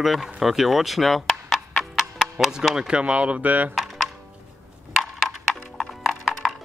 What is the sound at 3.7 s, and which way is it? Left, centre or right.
Music, centre.